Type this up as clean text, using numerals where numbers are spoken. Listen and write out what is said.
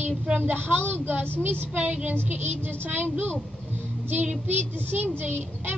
From the Hollow Gods, Miss Peregrines create the time loop. They repeat the same day.